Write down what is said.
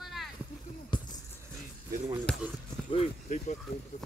De drumul. Băi, dă-i pas.